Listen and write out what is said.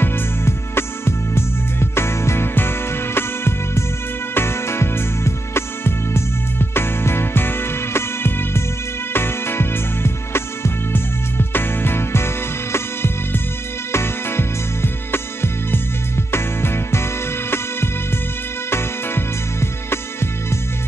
The game is getting